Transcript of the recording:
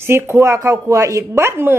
สิคั่วข้าวคั่วอีกเบิดมื้อ